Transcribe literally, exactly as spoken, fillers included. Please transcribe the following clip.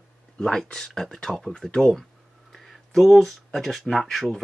lights at the top of the dome. Those are just natural.